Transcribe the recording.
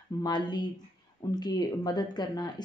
माली उनकी मदद करना।